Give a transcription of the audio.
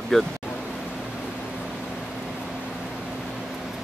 بجد.